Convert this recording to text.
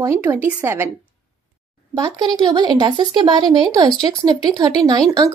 0.27। बात करें global indices के बारे में तो SGX Nifty 39 अंक।